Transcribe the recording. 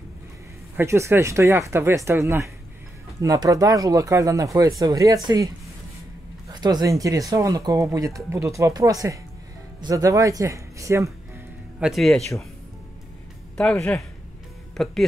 Хочу сказать, что яхта выставлена на продажу, локально находится в Греции. Кто заинтересован, у кого будут вопросы, задавайте, всем отвечу. Также подписывайтесь.